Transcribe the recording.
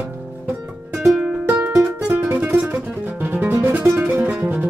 (no speech)